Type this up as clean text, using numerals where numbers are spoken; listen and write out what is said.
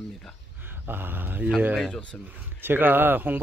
아, 예. 상당히 좋습니다. 제가 홍보.